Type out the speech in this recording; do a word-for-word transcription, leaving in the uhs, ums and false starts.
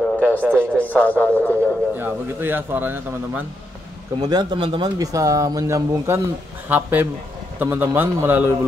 Testing satu dua tiga. Ya, begitu ya suaranya teman-teman. Kemudian teman-teman bisa menyambungkan H P teman-teman melalui